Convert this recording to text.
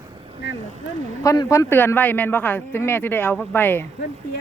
น้ำมันขึ้นนี่มัน เพิ่นเตือนไว้แม่นบ่ค่ะถึงแม่ที่ได้เอาไว้ เพิ่นเตื